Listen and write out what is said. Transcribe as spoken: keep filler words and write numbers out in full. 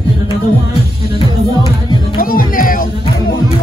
And another one, and another one, and another Come on one, now. And another one.